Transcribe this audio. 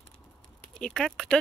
И как кто.